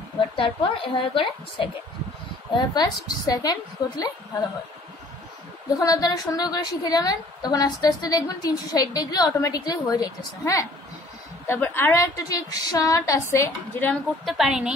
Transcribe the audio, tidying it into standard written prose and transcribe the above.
এবার তারপর এভাবে করে সেকেন্ড, এবার ফার্স্ট সেকেন্ড করলে ভালো হয়। যখন আপনারা সুন্দর করে শিখে যাবেন তখন আস্তে আস্তে দেখবেন 360 ডিগ্রি অটোমেটিকলি হয়ে যাইতেছে। হ্যাঁ, তারপর আরও একটা ট্রিক শট আছে যেটা আমি করতে পারিনি।